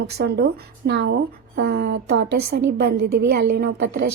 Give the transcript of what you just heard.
ಮುಗಿಸ್ಕೊಂಡು ನಾವು ತೋಟದ ಸಮೀಪ ಬಂದಿದ್ದೀವಿ. ಅಲ್ಲಿ ನಾವು ಪತ್ರ.